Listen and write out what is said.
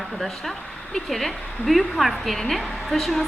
Arkadaşlar? Bir kere büyük harf genini taşıması.